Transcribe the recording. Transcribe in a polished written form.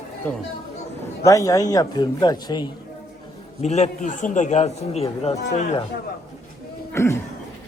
Tamam. Ben yayın yapıyorum da şey, millet duysun da gelsin diye biraz şey ya.